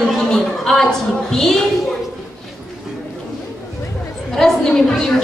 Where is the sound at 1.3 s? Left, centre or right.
Centre.